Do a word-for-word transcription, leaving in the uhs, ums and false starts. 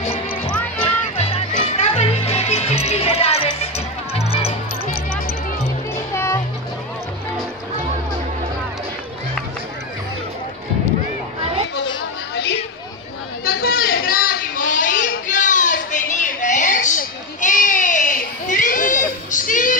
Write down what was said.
Kaj pa ni te discipline danes? Bodo pomagali. Takole, dragi moji, glasbe ni več. En, tri, štiri.